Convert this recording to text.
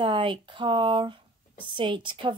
A car seat cover.